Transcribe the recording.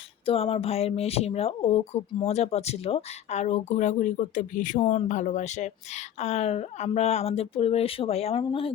তো আমার ভাইয়ের মেয়ে সিমরা, ও খুব মজা পাচ্ছিল আর ও ঘোরাঘুরি করতে ভীষণ ভালোবাসে। আর আমরা আমাদের পরিবারের সবাই, আমার মনে হয়।